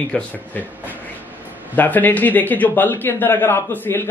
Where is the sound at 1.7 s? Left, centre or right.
Left.